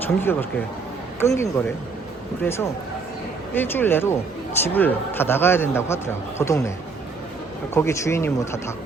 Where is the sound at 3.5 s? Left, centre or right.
Centre.